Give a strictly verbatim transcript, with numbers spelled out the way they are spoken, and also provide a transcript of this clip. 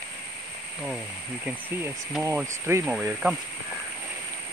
Oh, you can see a small stream over here. Come.